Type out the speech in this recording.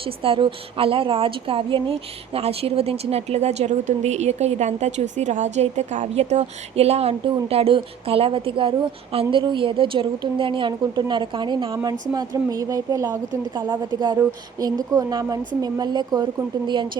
ఆకర్షిస్తారు. అలా రాజు కావ్యని ఆశీర్వదించినట్లుగా జరుగుతుంది. ఇక ఇదంతా చూసి రాజు అయితే కావ్యతో ఇలా అంటూ ఉంటాడు, కళావతి గారు అందరూ ఏదో జరుగుతుంది అని అనుకుంటున్నారు, కానీ నా మనసు మాత్రం మీ వైపే లాగుతుంది కళావతి గారు, ఎందుకో నా మనసు మిమ్మల్నే కోరుకుంటుంది అని.